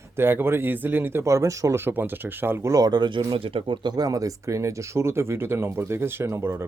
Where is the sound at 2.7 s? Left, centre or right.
Right.